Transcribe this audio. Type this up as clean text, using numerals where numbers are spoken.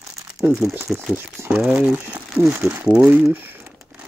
As interseções especiais, os apoios.